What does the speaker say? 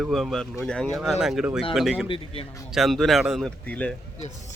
പോകാൻ പറഞ്ഞു. ഞങ്ങളാണ് അങ്ങോട്ട് പോയിക്കൊണ്ടിരിക്കുന്നത്. ചന്തുവിനെ അവിടെ നിർത്തിയില്ലേ?